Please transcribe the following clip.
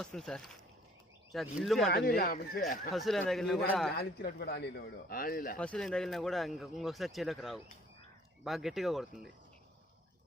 వస్తుంది సార్. చాలా జిల్లుమంటుంది. పశువులు ఏం తగిలినా కూడా, పశువులు ఏం తగిలినా కూడా ఇంకొకసారి చేలోకి రావు. బాగా గట్టిగా కొడుతుంది.